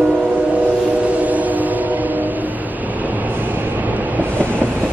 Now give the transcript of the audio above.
(no speech)